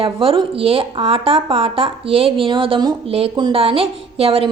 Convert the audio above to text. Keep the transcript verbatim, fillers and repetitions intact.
ఎవ్వరూ ఏ ఆటా పాటా, ఏ వినోదమూ లేకుండానే ఎవరి.